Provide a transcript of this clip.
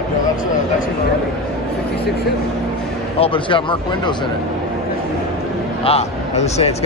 No, that's a 56 Chevy. Oh, but it's got Merc windows in it. Ah, I was gonna say it's